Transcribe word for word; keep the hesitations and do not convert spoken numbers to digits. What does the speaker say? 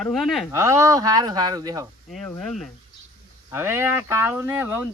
સારું હે ને? હો, સારું સારું, બેહો. એવું એમ ને? હવે આ કાળું ને વહુ.